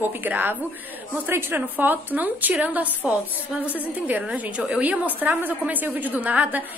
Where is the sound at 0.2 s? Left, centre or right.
Right.